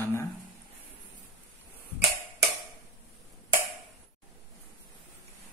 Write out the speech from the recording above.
Mana?